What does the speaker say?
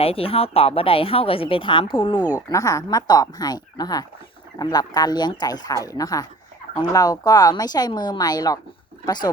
ที่เฮาตอบบ่ได้เฮาก็สิไปถามผู้รู้เนาะค่ะมาตอบให้เนาะค่ะสำหรับการเลี้ยงไก่ไข่เนาะค่ะของเราก็ไม่ใช่มือใหม่หรอกประสบ